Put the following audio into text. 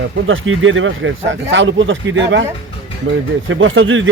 50 KG দিয়ে দেবা, চাউল 50 কেজি দিয়ে দেবা, সে বস্তা যদি।